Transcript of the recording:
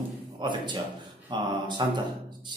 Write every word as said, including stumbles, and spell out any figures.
अध्यक्ष शान्त।